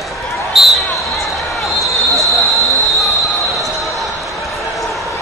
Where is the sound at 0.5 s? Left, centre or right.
Centre.